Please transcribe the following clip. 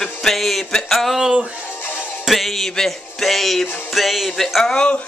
Baby, oh. Baby, baby, baby, oh.